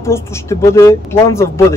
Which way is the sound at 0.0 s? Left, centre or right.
Centre.